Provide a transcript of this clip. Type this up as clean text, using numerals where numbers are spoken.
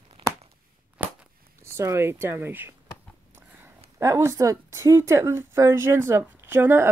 Sorry, damage. That was the two different versions of Jonah.